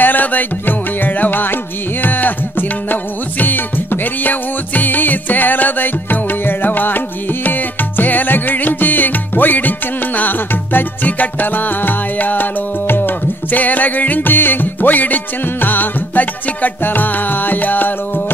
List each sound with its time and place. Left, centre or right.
0.0 s music: left